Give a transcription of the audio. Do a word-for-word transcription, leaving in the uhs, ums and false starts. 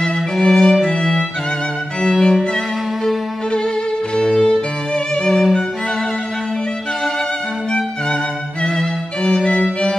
(no speech)